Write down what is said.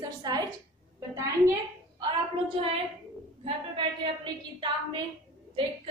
Exercise बताएंगे और आप लोग जो है घर पे बैठे अपने किताब में देख।